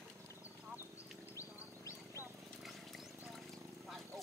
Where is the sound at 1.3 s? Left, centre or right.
Left.